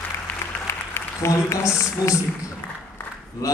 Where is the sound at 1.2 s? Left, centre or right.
Left.